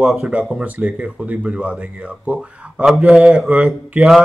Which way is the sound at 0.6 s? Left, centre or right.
Right.